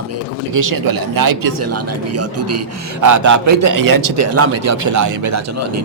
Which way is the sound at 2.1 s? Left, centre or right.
Right.